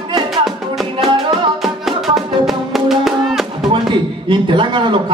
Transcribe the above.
అటువంటి ఈ తెలంగాణలో.